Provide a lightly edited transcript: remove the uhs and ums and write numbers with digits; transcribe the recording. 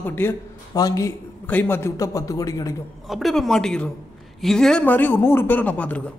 ப்ராப்பர்ட்டியை வாங்கி கை மாற்றி விட்டால் 10 கோடி கிடைக்கும். அப்படியே போய் மாட்டிக்கிறோம். இதே மாதிரி ஒரு 100 பேரை நான் பார்த்துருக்கேன்.